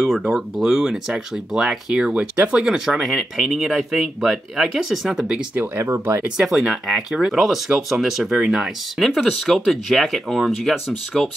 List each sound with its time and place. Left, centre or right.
0.3 s speech: centre
2.1 s speech: right; by 5.4 s centre
5.9 s speech: right
6.2 s speech: centre